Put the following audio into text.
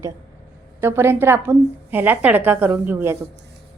तोपर्यंत आपण ह्याला तडका करून घेऊया. तो.